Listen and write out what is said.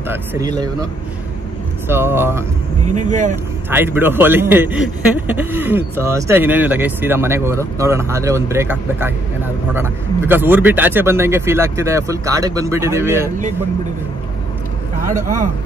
ಸರಿ ಇಲ್ಲ ಇವನು. ಸೊ ನಿನಗೆ ಆಯ್ತು ಬಿಡು ಹೋಲಿ. ಸೊ ಅಷ್ಟೇ, ಇನ್ನೇನಿಲ್ಲ ಗೈಸ್, ಸೀದಾ ಮನೆಗೆ ಹೋಗೋದು. ನೋಡೋಣ, ಆದರೆ ಒಂದು ಬ್ರೇಕ್ ಹಾಕ್ಬೇಕಾಗಿ ಏನಾದ್ರು ನೋಡೋಣ. Because ಊರ್ ಬಿಟ್ಟು ಆಚೆ ಬಂದಂಗೆ ಫೀಲ್ ಆಗ್ತಿದೆ, ಫುಲ್ ಕಾಡಿಗೆ ಬಂದ್ಬಿಟ್ಟಿದೀವಿ. ಹಳ್ಳಿಗೆ ಬಂದ್ಬಿಟ್ಟಿದೀವಿ. ಕಾಡು.